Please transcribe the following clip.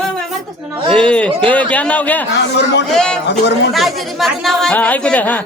ए, घ्या नाव घ्या. नायजेरी माझं नाव आहे. हा, ऐकू द्या हा.